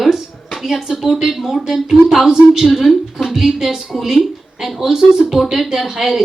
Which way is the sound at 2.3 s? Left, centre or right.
Centre.